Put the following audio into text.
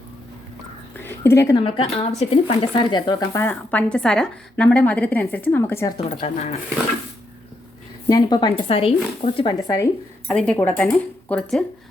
ഇതിലേക്ക് നമ്മൾക്ക് ആവശ്യത്തിന് പഞ്ചസാര ചേർത്ത് കൊടുക്കാം. പഞ്ചസാര നമ്മുടെ മധുരത്തിനനുസരിച്ച് നമുക്ക് ചേർത്ത് കൊടുക്കാവുന്നതാണ്. ഞാനിപ്പോൾ കുറച്ച് പഞ്ചസാരയും അതിന്റെ കൂടെ തന്നെ കുറച്ച്